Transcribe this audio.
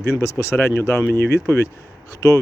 Він безпосередньо дав мені відповідь, хто.